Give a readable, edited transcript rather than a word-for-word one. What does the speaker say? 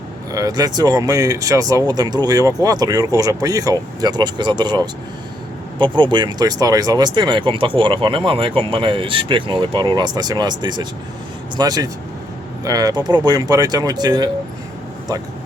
Для цього ми зараз заводимо другий евакуатор. Юрко вже поїхав, я трошки задержався. Попробуємо той старий завести, на якому тахографа нема, на якому мене шпекнули пару раз на 17 тисяч. Значить, попробуємо перетягнути. Так.